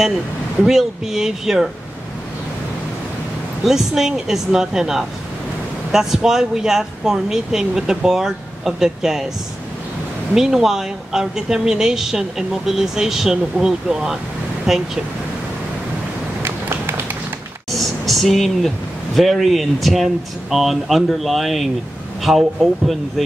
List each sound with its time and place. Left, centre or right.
0.7 s speech: centre
3.6 s speech: centre
10.3 s speech: centre
16.4 s run: right
17.7 s a sound: centre
19.1 s speech: centre